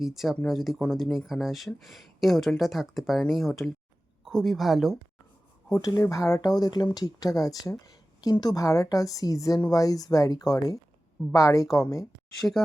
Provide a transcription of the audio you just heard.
দিচ্ছে। আপনারা যদি কোনোদিনও এখানে আসেন, এই হোটেলটা থাকতে পারেন। এই হোটেল খুবই ভালো। হোটেলের ভাড়াটাও দেখলাম ঠিকঠাক আছে, কিন্তু ভাড়াটা season wise vary করে, বাড়ে কমে। সে।